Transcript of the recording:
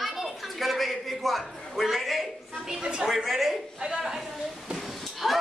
It's going to be a big one. Are we ready? Are we ready? I got it, I got it.